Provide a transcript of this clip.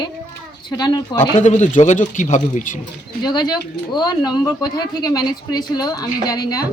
ছোটানোর পরে আপনাদের মধ্যে যোগাযোগ কিভাবে হয়েছিল? যোগাযোগ ও নম্বর কোথায় থেকে ম্যানেজ করেছিল আমি জানি না।